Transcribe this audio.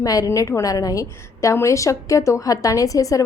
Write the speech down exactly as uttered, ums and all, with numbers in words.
Marinate होणार नाही. त्यामुळे शक्यतो हातानेच हे सर्व.